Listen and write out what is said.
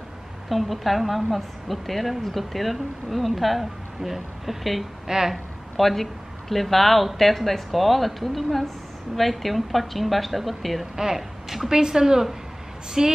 Então botaram lá umas goteiras, as goteiras não tá ok. Pode levar o teto da escola, tudo, mas vai ter um potinho embaixo da goteira. É, fico pensando se.